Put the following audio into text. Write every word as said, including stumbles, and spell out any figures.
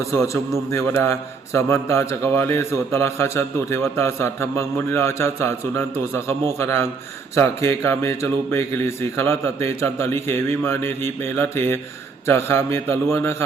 สวดชุมนุมเทวดา สมันตาจักรวาเลสุตลคชันตุเทวตาสัทธัมมังมุนิราชาสาสุนันตุสัคโมคทังสักเคกาเมจรูเปคิริสิคลตเตจันตลิเขวิมาเนทีเปละเทจะคาเมตลุวนะค